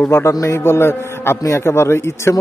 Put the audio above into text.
Bladder নেই বলে আপনি একেবারে ইচ্ছে।